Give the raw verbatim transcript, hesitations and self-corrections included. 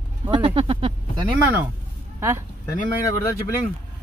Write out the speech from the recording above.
¿Dónde? ¿Se anima o no? ¿Ah? ¿Se anima a ir a cortar el chipilín?